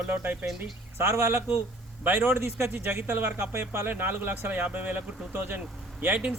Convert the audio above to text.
Out అయిపోయింది. Sir వాళ్ళకు by road తీసుకొచ్చి జగిత్యాల వరకు అప్పచెప్పాలి. 4,50,000కు 2018.